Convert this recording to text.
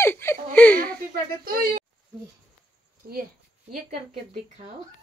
Happy birthday to you. ये करके दिखाओ।